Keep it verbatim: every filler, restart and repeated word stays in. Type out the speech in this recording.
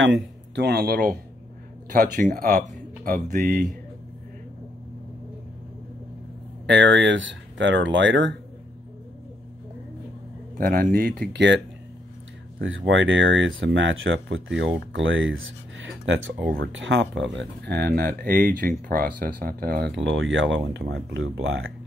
I'm doing a little touching up of the areas that are lighter that I need to get these white areas to match up with the old glaze that's over top of it. And that aging process, I have to add a little yellow into my blue black.